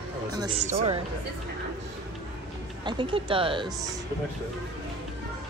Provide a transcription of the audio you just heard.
In the store. I think it does.